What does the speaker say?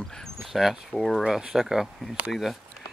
The SAS for stucco. You see the